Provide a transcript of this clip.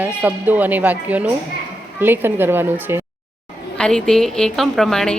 શબ્દો અને વાક્યોનું લેખન કરવાનું છે. આ રીતે એકમ પ્રમાણે.